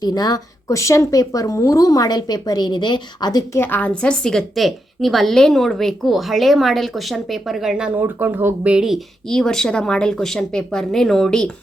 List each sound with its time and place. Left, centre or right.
0.0 s speech: left
3.6 s a woman's voice: left; by 7.9 s centre
8.0 s speech: right
8.7 s speech: centre
9.3 s speech: centre